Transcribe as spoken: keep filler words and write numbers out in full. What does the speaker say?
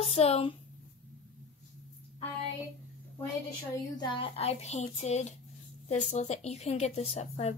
Also, I wanted to show you that I painted this little thing. You can get this at five.